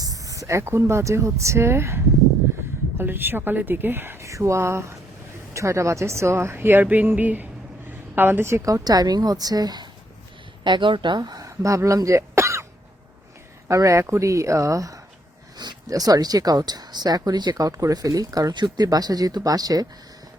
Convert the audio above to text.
এখন বাজে হচ্ছে অলরেডি সকালের দিকে, 6:15 বাজে। সো এয়ারবিএনবি আমাদের check out timing হচ্ছে 11টা। ভাবলাম যে আমরা এখনই, sorry, check out, so এখনই চেক আউট করে ফেলি, কারণ সুপ্তির বাসা যেহেতু পাশে।